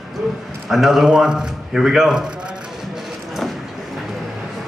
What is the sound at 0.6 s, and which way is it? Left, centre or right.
A woman's voice, centre.